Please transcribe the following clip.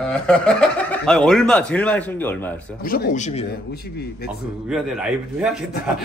아니, 얼마 제일 많이 쏜 게 얼마였어요? 무조건 50이에요. 52 max. 아, 그 우리가 내 라이브 좀 해야겠다.